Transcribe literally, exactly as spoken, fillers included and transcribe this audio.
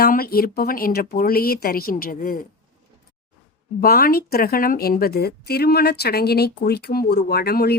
இருப்பவன் என்ற பொருளையே தருகின்றது. பாணிக்ரஹணம் என்பது திருமணச் சடங்கினைக் குறிக்கும் ஒரு வடமொழி.